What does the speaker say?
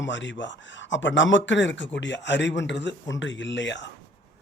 அறிவா? அப்போ நமக்குன்னு இருக்கக்கூடிய அறிவுன்றது ஒன்று இல்லையா?